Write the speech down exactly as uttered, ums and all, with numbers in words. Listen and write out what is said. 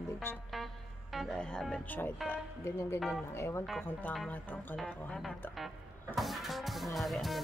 Foundation. And I haven't tried that. Ganyan-ganyan lang. Ewan ko kung tama itong kalokohan na to. Kunyari, ano.